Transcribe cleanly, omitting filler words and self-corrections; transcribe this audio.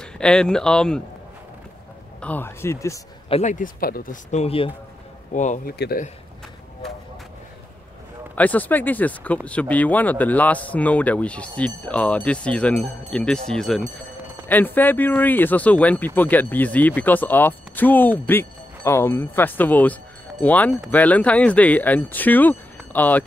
And oh, see this, I like this part of the snow here. Wow, look at that. I suspect this should be one of the last snow that we should see in this season. And February is also when people get busy because of two big festivals. One, Valentine's Day, and two,